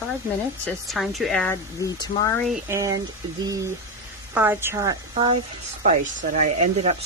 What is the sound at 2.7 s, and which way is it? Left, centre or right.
Speech, centre.